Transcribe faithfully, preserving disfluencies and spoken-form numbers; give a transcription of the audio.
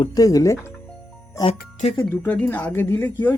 করতে গেলে এক থেকে দুটো দিন আগে দিলে কী হয়?